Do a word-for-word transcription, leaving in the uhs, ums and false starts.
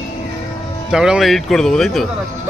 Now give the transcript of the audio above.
তারপরে আমরা এডিট করে দেবো, তাই তো?